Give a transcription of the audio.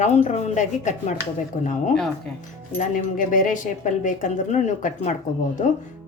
Round ರೌಂಡಾಗಿ cut ಮಾಡ್ಕೋಬೇಕು ನಾವು. ಇಲ್ಲ ನಿಮಗೆ ಬೇರೆ ಶೇಪಲ್ಲಿ ಬೇಕಂದ್ರೂ ನೀವು ಕಟ್ ಮಾಡ್ಕೋಬೋದು.